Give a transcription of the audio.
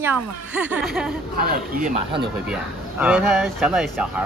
要吗？他的脾气马上就会变，因为他想到小孩。